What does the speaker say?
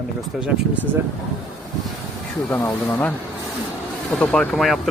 Göstereceğim şimdi size. Şuradan aldım hemen. Otoparkıma yaptım.